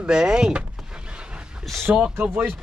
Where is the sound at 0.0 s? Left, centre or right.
Centre.